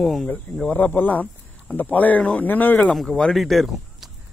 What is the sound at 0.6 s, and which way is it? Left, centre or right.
Speech, left.